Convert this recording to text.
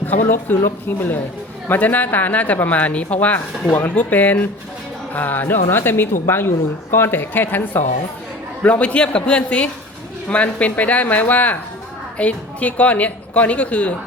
คำว่าลบคือลบทิ้งไปเลย มันจะหน้าตาน่าจะประมาณนี้ เพราะว่าหัวกันปุ๊บเป็น เนื้อออกเนาะจะมีถูกบางอยู่หนึ่งก้อนแต่แค่ชั้นสอง ลองไปเทียบกับเพื่อนสิ มันเป็นไปได้ไหมว่าไอ้ที่ก้อนเนี้ยก้อนนี้ก็คือ